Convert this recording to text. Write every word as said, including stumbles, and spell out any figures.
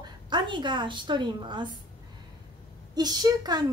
兄がひとりいます。いっしゅうかん。